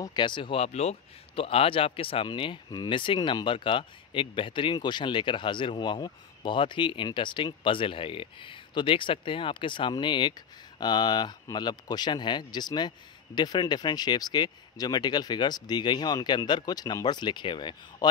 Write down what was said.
कैसे हो आप लोग? तो आज आपके सामने मिसिंग नंबर का एक बेहतरीन क्वेश्चन लेकर हाजिर हुआ हूँ। बहुत ही इंटरेस्टिंग पज़ल है ये। तो देख सकते हैं आपके सामने एक मतलब क्वेश्चन है जिसमें different different shapes के ज्योमेट्रिकल फिगर्स दी गई हैं और उनके अंदर कुछ नंबर्स लिखे हुए हैं। और